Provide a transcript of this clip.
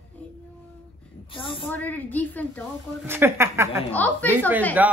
Dog water, the defense, dog water. Offense, okay. Defense, dog.